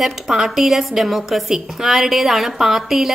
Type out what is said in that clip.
Partyless democracy ആരുടേതാണ്?